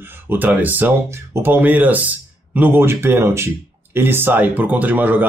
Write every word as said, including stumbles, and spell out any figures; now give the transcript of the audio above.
o travessão. O Palmeiras, no gol de pênalti, ele sai por conta de uma jogada.